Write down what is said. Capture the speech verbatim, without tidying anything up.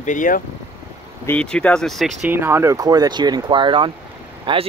Video, the two thousand sixteen Honda Accord that you had inquired on. As